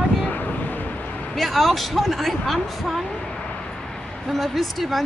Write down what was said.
Wäre auch schon ein Anfang, wenn man wüsste, wann